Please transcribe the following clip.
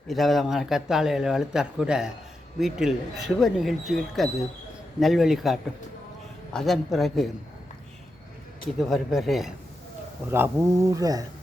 விதவிதமான கத்தாழைகளை வளர்த்தால் கூட வீட்டில் சுப நிகழ்ச்சிகளுக்கு அது நல்வழி காட்டும். அதன் பிறகு இது வருவது ஒரு அபூர்வ.